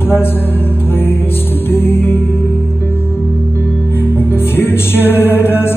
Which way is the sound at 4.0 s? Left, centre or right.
Left.